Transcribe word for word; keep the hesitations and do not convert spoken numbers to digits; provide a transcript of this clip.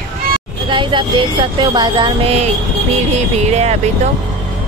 तो गाइस आप देख सकते हो बाजार में भीड़ ही भीड़ है अभी तो।